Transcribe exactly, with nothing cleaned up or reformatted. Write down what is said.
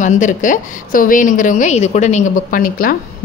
வந்திருக்கு. ஸோ வேணுங்கிறவங்க இது கூட நீங்கள் புக் பண்ணிக்கலாம்.